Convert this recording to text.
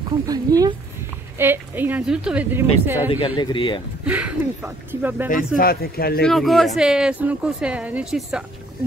Compagnia. E innanzitutto vedremo se... Pensate che allegria. Infatti, vabbè, ma Pensate che allegria. Sono cose necessarie.